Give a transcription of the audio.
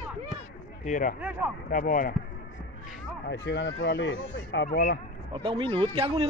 Tira a bola. Aí chegando por ali, a bola. Falta um minuto, que agonia.